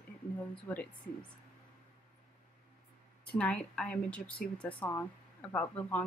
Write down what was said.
It knows what it sees. Tonight, I am a gypsy with a song about belonging.